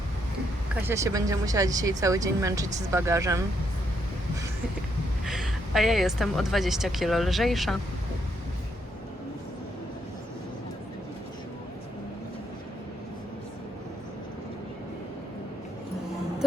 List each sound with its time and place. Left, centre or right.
0.8 s speech: centre
5.2 s a woman's voice: centre